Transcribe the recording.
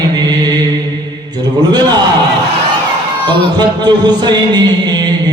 জোরে বলবে না? আল খাত্তু হুসাইনি।